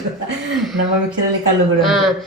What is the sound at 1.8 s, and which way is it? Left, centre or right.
Speech, centre.